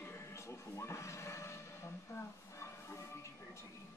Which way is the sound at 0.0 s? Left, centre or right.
Left.